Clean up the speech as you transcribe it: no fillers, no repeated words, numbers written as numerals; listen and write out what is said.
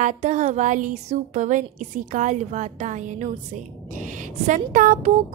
प्रातः वाली सुपवन इसी काल वातायनों से। संतापों।